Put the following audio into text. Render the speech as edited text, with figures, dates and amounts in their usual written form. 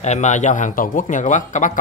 Em giao hàng toàn quốc nha các bác. Các bác.